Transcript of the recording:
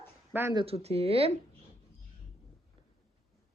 Ben de tutayım.